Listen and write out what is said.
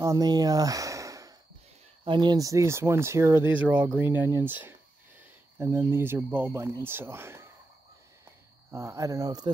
On the onions, these ones here, these are all green onions, and then these are bulb onions. So I don't know if